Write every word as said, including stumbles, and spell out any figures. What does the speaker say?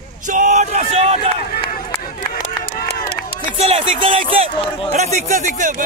Shot shot. Six അല്ലേ? Six six. എടാ, six six.